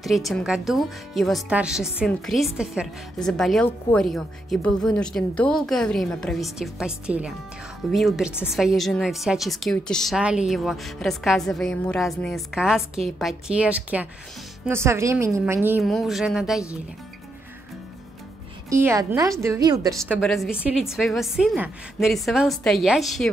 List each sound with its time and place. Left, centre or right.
0.0 s a woman's voice: centre
18.7 s a woman's voice: centre
20.0 s speech: centre